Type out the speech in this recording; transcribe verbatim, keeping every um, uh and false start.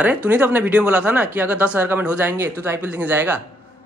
अरे तूने तो अपने वीडियो में बोला था ना कि अगर दस हजार कमेंट हो जाएंगे तो तो I P L देखने जाएगा।